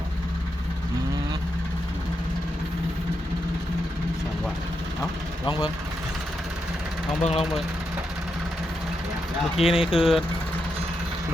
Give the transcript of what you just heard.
ช่างว่า เอ้า ลองเบิ่ง ลองเบิ่ง ลองเบิ่ง เมื่อกี้นี้คือ